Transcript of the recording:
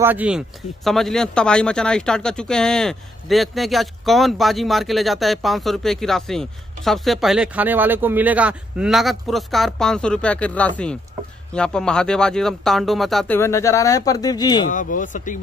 जी समझ लिए तबाही मचाना स्टार्ट कर चुके हैं। देखते हैं कि आज कौन बाजी मार के ले जाता है 500 रुपए की राशि। सबसे पहले खाने वाले को मिलेगा नगद पुरस्कार 500 रुपए की राशि। यहाँ पर महादेवा जी एकदम तांडव मचाते हुए नजर आ रहे हैं। प्रदीप जी हाँ, बहुत सटीक।